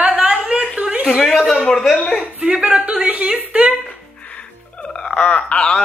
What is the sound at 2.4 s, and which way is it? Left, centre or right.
Speech, right.